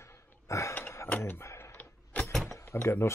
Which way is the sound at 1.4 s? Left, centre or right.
Left.